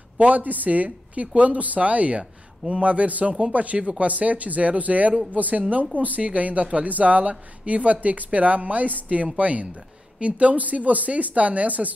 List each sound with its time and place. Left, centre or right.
0.4 s a woman's voice: right
9.4 s a woman's voice: right